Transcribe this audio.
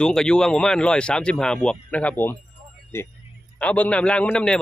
สูงก็อยู่วางประมาณ135บวกนะครับผม นี่ เอาเบิ่งน้ำล่างมันน้ำแน่